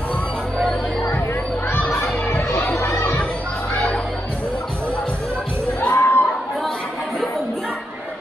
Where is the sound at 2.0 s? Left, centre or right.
Left.